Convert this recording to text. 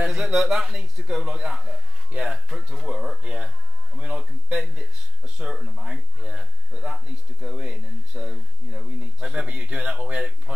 Because look, that needs to go like that, look. Yeah. For it to work. Yeah. I mean, I can bend it a certain amount. Yeah. But that needs to go in, and so, you know, we need to. I remember you doing that when we had it.